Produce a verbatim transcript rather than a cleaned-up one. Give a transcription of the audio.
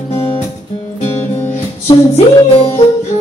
像紙一般。